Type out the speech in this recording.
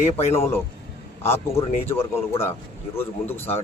పయనంలో ఆత్మకూరు నియోజకవర్గంలో కూడా ఈరోజు ముందుకు సాగడం.